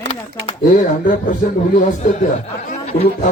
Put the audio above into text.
ಏ 100% ಹುಲಿ ಹಸ್ತೈತೆ ಹುಲಿ.